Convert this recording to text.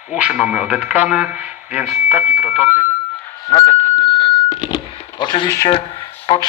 Uszy mamy odetkane, więc taki prototyp na te trudne czasy. Oczywiście po